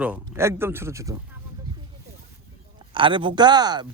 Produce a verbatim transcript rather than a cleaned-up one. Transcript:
একদম ছোট ছোট। আরে বোকা।